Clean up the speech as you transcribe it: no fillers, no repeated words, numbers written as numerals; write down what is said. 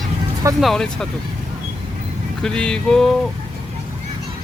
차도 나오네, 차도. 그리고.